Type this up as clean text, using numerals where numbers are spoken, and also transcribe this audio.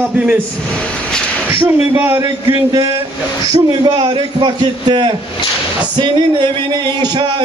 Rabbimiz, şu mübarek günde, şu mübarek vakitte senin evini inşa